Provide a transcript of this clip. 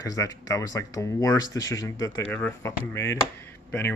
Because that was like the worst decision that they ever fucking made. But anyway.